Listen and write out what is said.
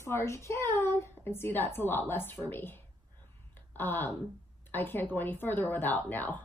Far as you can, and see, that's a lot less for me. I can't go any further without now.